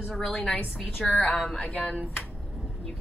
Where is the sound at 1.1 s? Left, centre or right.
Left.